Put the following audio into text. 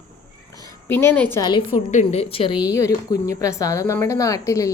പിന്നെയെന്ന് വെച്ചാൽ ഫുഡുണ്ട്, ചെറിയൊരു കുഞ്ഞു പ്രസാദം. നമ്മുടെ നാട്ടിലുള്ള.